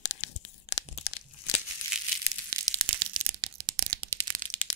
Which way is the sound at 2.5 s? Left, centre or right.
Right.